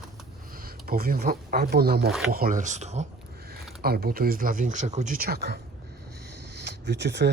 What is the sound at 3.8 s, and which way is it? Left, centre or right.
Speech, right.